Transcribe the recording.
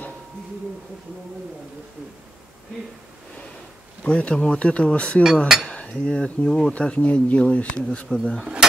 Поэтому от этого сыра я от него так не отделаюсь, господа.